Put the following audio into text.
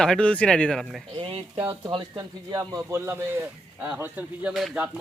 একটু যদি চিনাই দিতেন আপনি। এইটা হচ্ছে হলস্টাইন ফ্রিজিয়ান বললাম, হলস্টাইন ফ্রিজিয়ানের জাত।